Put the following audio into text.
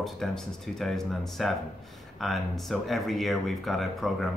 Worked with them since 2007, and so every year we've got a program.